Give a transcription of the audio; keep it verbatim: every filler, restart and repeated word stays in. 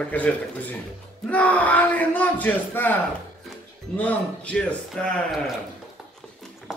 La casetta così. No, Ale, non ci sta! Non ci sta!